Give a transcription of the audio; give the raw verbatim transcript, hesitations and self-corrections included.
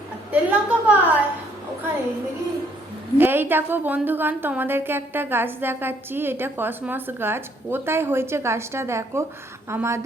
আর তেল লঙ্কা পায় ওখানে নাকি? এই দেখো বন্ধুগণ, তোমাদেরকে একটা গাছ দেখাচ্ছি। এটা কসমস গাছ। কোথায় হয়েছে গাছটা দেখো। আমাদের।